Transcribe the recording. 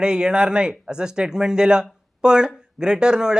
येणार नाही असं स्टेटमेंट दिलं. पण ग्रेटर नोएडा.